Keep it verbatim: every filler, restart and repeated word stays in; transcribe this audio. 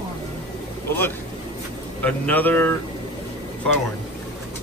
Oh look, another flowerhorn.